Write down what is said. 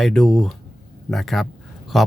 ดู นะครับขอบ